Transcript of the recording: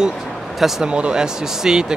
Tesla Model S, you see the